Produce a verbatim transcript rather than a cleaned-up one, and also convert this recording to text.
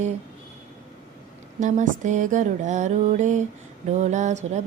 నమస్తే గరుడారూఢే డోలాసుర.